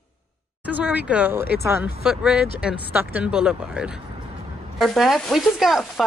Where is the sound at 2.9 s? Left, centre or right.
Right.